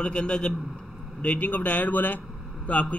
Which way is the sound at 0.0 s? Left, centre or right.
Left.